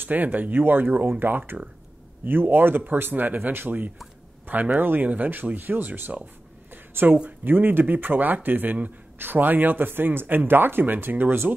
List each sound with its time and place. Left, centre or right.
0.0 s speech: right
6.7 s a sound: right
7.2 s speech: right